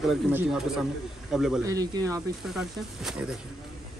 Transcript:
Colour की matching आपके सामने अवेलेबल है। ये देखिए यहाँ पे इस प्रकार से, ये देखिए।